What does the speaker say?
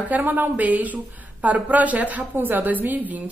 Eu quero mandar um beijo para o Projeto Rapunzel 2020.